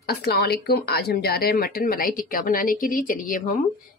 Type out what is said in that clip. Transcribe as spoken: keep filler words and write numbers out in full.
अस्सलाम वालेकुम। आज हम जा रहे हैं मटन मलाई टिक्का बनाने के लिए। चलिए अब हम।